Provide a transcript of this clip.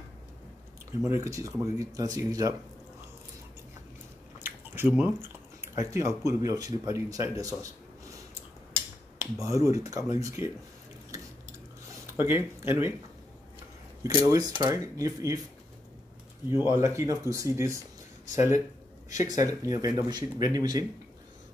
Memang dari kecil suka makan nasi dengan kicap. Cuma I think I'll put a bit of chili padi inside the sauce. Baru ada tekak Melayu sikit. Okay, anyway, you can always try if you are lucky enough to see this salad, shake salad punya vending machine.